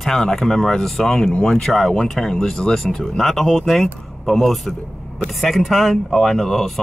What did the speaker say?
Talent. I can memorize a song in one try, one turn. Just listen to it. Not the whole thing, but most of it. But the second time, oh, I know the whole song.